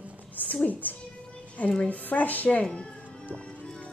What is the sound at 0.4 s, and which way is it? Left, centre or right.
A woman's voice, left.